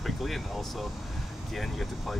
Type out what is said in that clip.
Quickly, and also at the end you get to call.